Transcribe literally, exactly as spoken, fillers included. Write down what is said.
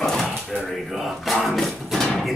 Very good. Done.